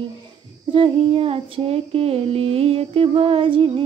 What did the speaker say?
रहिया छेकेली एक बाझिन।